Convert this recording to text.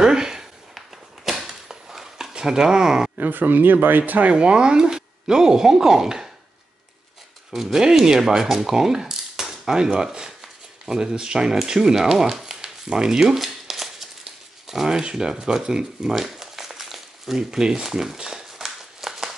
Ta-da! And from nearby Taiwan, no, Hong Kong. From very nearby Hong Kong, I got, well, that is China too now, mind you. I should have gotten my replacement.